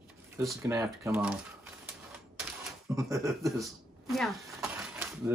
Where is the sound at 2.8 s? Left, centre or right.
Centre.